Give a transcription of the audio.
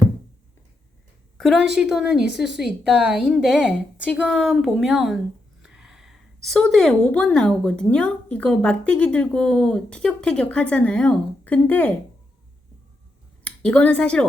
그런 시도는 있을 수 있다인데 지금 보면 sword에 5번 나오거든요. 이거 막대기 들고 티격태격 하잖아요. 근데 이거는 사실.